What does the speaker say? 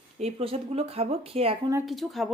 এই প্রসাদগুলো খাবো, খেয়ে এখন আর কিছু খাবো।